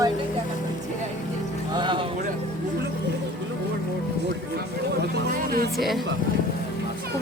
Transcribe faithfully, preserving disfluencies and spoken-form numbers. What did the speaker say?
এই যে।